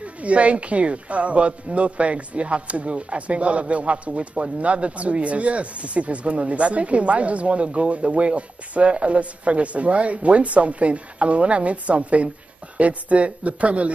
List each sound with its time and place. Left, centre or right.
0.2 s speech: right